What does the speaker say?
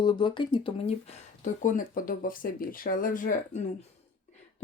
Були блакитні, то мені б той коник подобався більше. Але вже, ну,